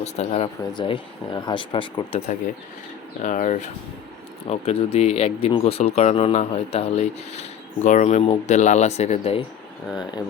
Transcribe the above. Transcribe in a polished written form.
অবস্থা খারাপ হয়ে যায়, হাঁসফাঁস করতে থাকে। আর ওকে যদি একদিন গোসল করানো না হয় তাহলেই গরমে মুখ দিয়ে লালা ছেড়ে দেয়।